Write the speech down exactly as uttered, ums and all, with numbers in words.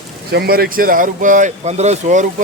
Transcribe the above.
शंभर, एकशे दहा रुपये, पंधरा सोळा रुपये.